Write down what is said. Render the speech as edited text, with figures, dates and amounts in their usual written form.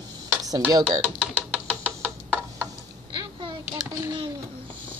Some yogurt. I put the banana.